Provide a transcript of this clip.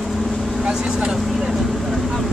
Kasi.